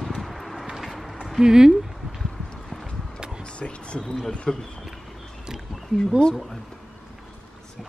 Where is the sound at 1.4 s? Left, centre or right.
Centre.